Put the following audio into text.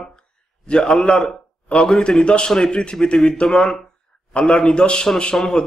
যে আল্লাহর অগণিত নিদর্শন এই পৃথিবীতে বিদ্যমান, আল্লাহর নিদর্শন সমূহ।